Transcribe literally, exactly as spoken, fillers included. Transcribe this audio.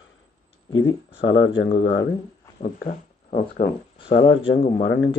ఇది సాలార్ జంగ్ గారి యొక్క సంస్కరణ. సాలార్ జంగ్ మరణించిన.